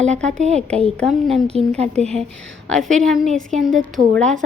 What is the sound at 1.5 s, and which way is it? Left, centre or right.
Speech, right.